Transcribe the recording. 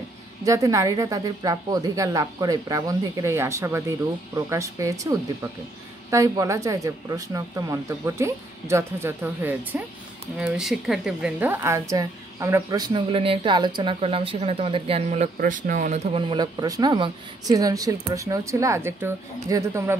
যাতে নারীরা তাদের প্রাপ্য অধিকার লাভ করে। প্রাবন্ধিকের এই আশাবাদী রূপ প্রকাশ পেয়েছে উদ্দীপকে। তাই বলা যায় যে প্রশ্নোক্ত মন্তব্যটি যথাযথ হয়েছে। শিক্ষার্থীবৃন্দ, আজ আমরা প্রশ্নগুলো নিয়ে একটু আলোচনা করলাম। সেখানে তোমাদের জ্ঞানমূলক প্রশ্ন, অনুধাবনমূলক প্রশ্ন এবং সৃজনশীল প্রশ্নও ছিল। আজ একটু যেহেতু তোমরা